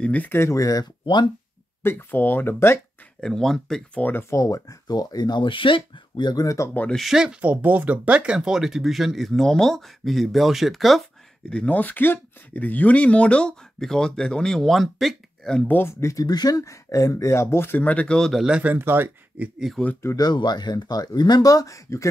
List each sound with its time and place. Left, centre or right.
0.0 s speech: left
0.3 s speech: left
1.8 s speech: left
3.2 s speech: centre
3.9 s speech: left
4.3 s speech: left
7.0 s speech: centre
7.4 s speech: right; by 11.0 s centre
11.5 s speech: centre
16.0 s speech: left
16.3 s speech: left; by 18.4 s centre
18.6 s speech: right
19.8 s speech: centre
20.2 s speech: left